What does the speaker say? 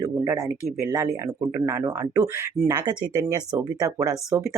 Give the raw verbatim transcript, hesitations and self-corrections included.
ఉండడానికి వెళ్ళాలి అనుకుంటున్నాను అంటూ నాగ చైతన్య, శోభిత కూడా శోభిత.